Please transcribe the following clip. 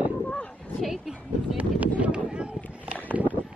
Shaking.